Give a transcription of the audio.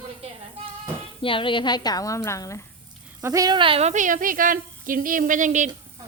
ยามเลยคล้ายๆกาวงามหลังนะ มาพี่ลูกไหลมาพี่มาพี่ก่อนกินอิ่มกันยังดิน